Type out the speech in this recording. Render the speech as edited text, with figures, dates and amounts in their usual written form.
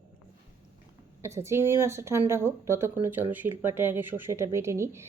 আচ্ছা, চিংড়ি মাছটা ঠান্ডা হোক, ততক্ষণে চলো শিলপাটায় আগে সর্ষেটা বেটে নিই।